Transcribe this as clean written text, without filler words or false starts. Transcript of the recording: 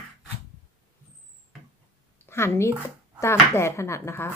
หั่นนี่ตามแต่ถนัดนะคะ